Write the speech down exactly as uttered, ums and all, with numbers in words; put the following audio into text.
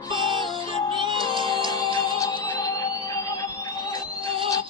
But enough.